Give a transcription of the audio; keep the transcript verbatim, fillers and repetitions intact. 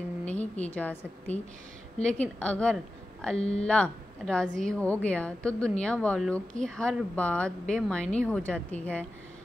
नहीं की जा सकती, लेकिन अगर अल्लाह राज़ी हो गया तो दुनिया वालों की हर बात बेमानी हो जाती है।